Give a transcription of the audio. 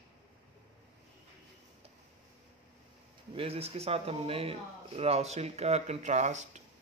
Veg इसके साथ हमने राव सिल्क का कंट्रास्ट।